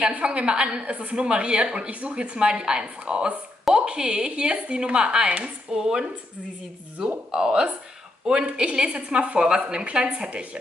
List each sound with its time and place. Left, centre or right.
0.2 s a woman's voice: right
7.2 s a woman's voice: right